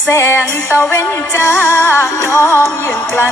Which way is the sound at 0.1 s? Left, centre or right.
Left.